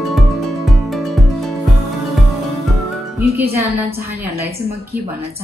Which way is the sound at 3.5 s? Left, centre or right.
Centre.